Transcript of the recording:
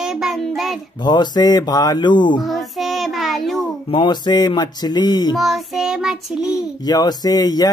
बंदर। भ से भालू। भ से भालू। म से मछली। म से मछली। य से।